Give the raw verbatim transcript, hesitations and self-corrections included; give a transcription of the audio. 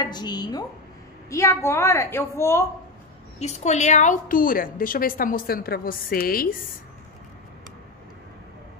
E agora eu vou escolher a altura. Deixa eu ver se tá mostrando pra vocês.